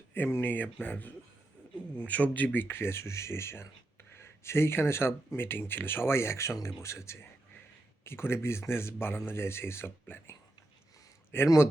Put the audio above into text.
এমনি আপনার সবজি বিক্রি অ্যাসোসিয়েশন, সেইখানে সব মিটিং ছিল, সবাই একসঙ্গে বসেছে, কী করে বিজনেস বাড়ানো যায় সেই সব প্ল্যানিং। এর মধ্যে।